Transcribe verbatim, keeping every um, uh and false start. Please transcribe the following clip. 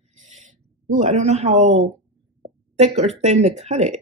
Ooh, I don't know how thick or thin to cut it.